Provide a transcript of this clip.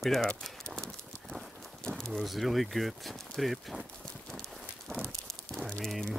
It up. It was really good trip. I mean,